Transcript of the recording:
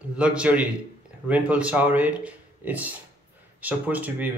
Luxury Renpho shower head. It's supposed to be